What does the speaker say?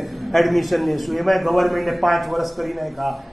Admission લેશું. એમાં ગવર્મેન્ટે 5 વર્ષ કરી નાખ્યા.